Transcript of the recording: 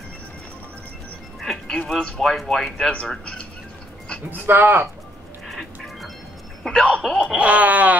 Give us YY Desert. Stop! No!